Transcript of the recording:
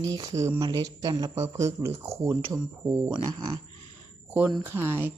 นี่คือเมล็ดกัลปพฤกษ์หรือคูนชมพูนะคะ คนขาย